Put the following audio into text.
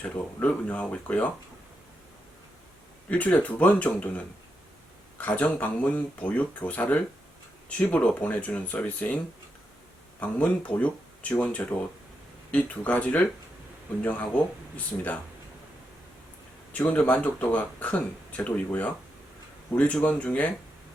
제도를 운영하고 있고요. 일주일에 2번 정도는 가정 방문 보육 교사를 집으로 보내주는 서비스인 방문 보육 지원 제도, 이 두 가지를 운영하고 있습니다. 직원들 만족도가 큰 제도이고요. 우리 직원 중에